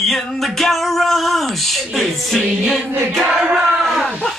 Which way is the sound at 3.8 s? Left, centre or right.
Centre.